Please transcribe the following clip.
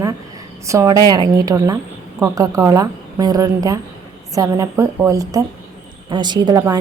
Soda ഇറങ്ങിയിട്ടുള്ള Coca Cola, Mirinda, 7 Up പോലത്തെ ശീതളപാനീയങ്ങൾ.